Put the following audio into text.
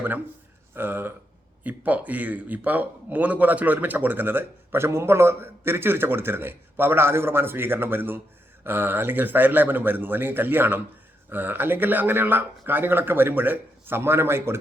ഇപ്പോൾ 3 കൂദാശകൾ ഒരുമിച്ചാണ് കൊടുക്കുന്നത്. പക്ഷെ മുമ്പുള്ള തിരിച്ചു തിരിച്ചാണ് കൊടുത്തിരുന്നത്. അപ്പോൾ അവിടെ ആദ്യ കുർബാന സ്വീകരണം വരുന്നു, അല്ലെങ്കിൽ സ്ഥൈര്യലേപനം വരുന്നു, അല്ലെങ്കിൽ കല്യാണം, അല്ലെങ്കിൽ അങ്ങനെയുള്ള കാര്യങ്ങളൊക്കെ വരുമ്പോൾ സമ്മാനമായി.